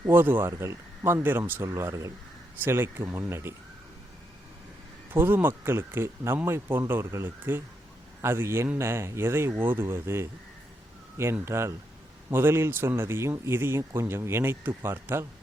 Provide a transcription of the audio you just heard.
ஓதுவார்கள், மந்திரம் சொல்வார்கள் சிலைக்கு முன்னடி. பொதுமக்களுக்கு, நம்மை போன்றவர்களுக்கு அது என்ன, எதை ஓதுவது என்றால் முதலில் சொன்னதையும் இதையும் கொஞ்சம் இணைத்து பார்த்தால்.